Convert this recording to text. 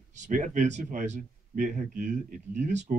Svært veltilfredse med at have givet et lille skub.